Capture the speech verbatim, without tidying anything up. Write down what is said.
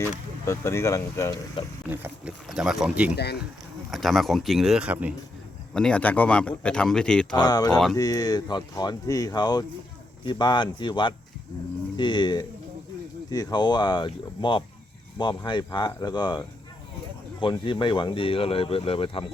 ตอนตอนนี้กำลังจะ นี่ครับอาจารย์มาของจริง อาจารย์มาของจริงเลยครับนี่ วันนี้อาจารย์ก็มาไปทำพิธีถอดถอน ไปทำที่ถอดถอนที่เขาที่บ้านที่วัด ที่ที่เขาอ่ามอบมอบให้พระแล้วก็คนที่ไม่หวังดีก็เลยเลยไปทำ